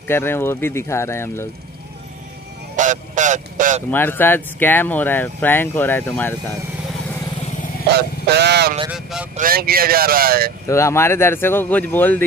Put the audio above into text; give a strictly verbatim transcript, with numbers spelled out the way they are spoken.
कर रहे हैं वो भी दिखा रहे हैं हम लोग। अच्छा अच्छा। तुम्हारे साथ स्कैम हो रहा है, प्रैंक हो रहा है तुम्हारे साथ। अच्छा, मेरे साथ प्रैंक किया जा रहा है। तो हमारे दर्शकों को कुछ बोल।